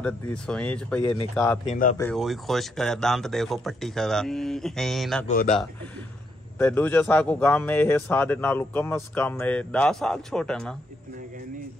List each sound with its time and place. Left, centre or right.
0.0 s speech: centre
1.7 s speech: left
2.0 s speech: centre
5.2 s speech: left
6.6 s a man's voice: centre